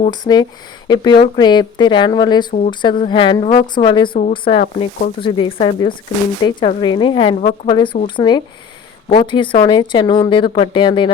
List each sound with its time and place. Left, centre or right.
0.1 s speech: centre
4.1 s a woman's voice: left
5.2 s speech: left